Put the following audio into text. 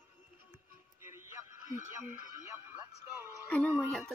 Right here. I normally have the